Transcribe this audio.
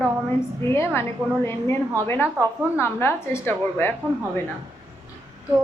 Documents দিয়ে মানে কোনো লেনদেন হবে না, তখন আমরা চেষ্টা করব, এখন হবে না। তো।